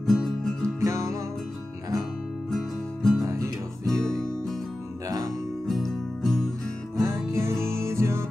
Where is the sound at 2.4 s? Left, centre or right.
Centre.